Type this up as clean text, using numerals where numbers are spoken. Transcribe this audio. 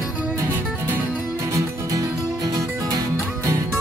(no speech)